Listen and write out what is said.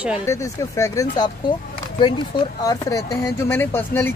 तो इसके फ्रेग्रेंस आपको 24 आवर्स रहते हैं, जो मैंने पर्सनली।